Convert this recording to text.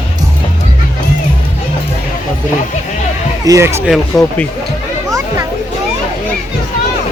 Padre. EXL Coffee.